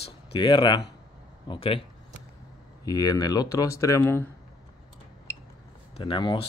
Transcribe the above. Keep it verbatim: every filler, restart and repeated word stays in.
Tierra, ok. Y en el otro extremo tenemos.